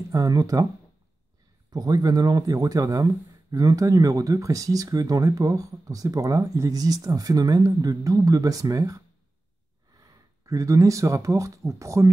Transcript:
Un nota pour Hoek van Holland et Rotterdam. Le nota numéro 2 précise que dans ces ports-là, il existe un phénomène de double basse mer, que les données se rapportent au